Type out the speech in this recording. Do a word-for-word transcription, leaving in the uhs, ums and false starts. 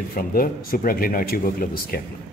From the supraglenoid tubercle of the scapula.